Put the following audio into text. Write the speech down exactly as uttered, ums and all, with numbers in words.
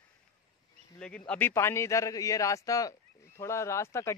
लेकिन अभी पानी इधर ये रास्ता थोड़ा रास्ता कट।